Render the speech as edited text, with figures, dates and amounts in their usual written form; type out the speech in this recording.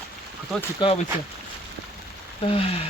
Хто цікавиться.